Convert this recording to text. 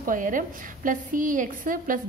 Square plus cx plus.